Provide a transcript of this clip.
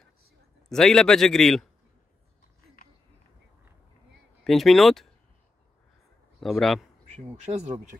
Za ile będzie grill? 5 minut? Dobra. Musimy chrzest zrobić.